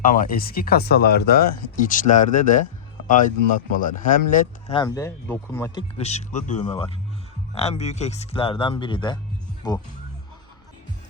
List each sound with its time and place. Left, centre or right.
0.0 s speech: left
4.8 s speech: centre